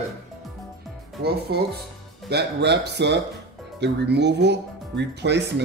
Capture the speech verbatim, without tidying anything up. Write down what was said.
Well, folks, that wraps up the removal, replacement.